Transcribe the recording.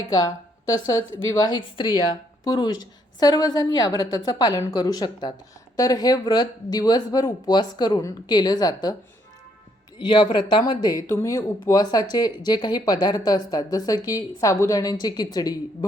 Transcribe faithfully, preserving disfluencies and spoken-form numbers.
का तसंच विवाहित स्त्रिया, पुरुष सर्वजण या व्रताचं पालन करू शकतात. तर हे व्रत दिवसभर उपवास करून केलं जातं. या व्रतामध्ये तुम्ही उपवासाचे जे काही पदार्थ असतात, जसं की साबुदाण्याची खिचडी.